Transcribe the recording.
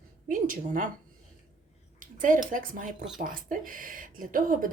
Він чи вона. Цей рефлекс має пропасти для того, аби